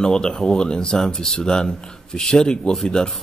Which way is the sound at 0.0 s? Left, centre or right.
Centre.